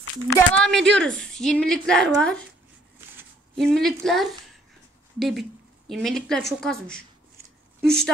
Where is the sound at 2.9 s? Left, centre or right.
Centre.